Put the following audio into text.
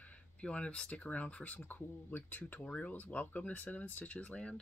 If you want to stick around for some cool like tutorials, welcome to Cinnamon Stitches Land.